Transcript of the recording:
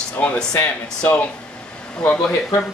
On the salmon. So I'm going to go ahead and prep.